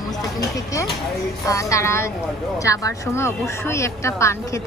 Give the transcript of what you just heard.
মুস্তাকিম থেকে তারা যাবার সময় অবশ্যই একটা পান খেতে।